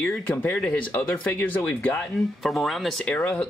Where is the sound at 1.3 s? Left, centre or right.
Left.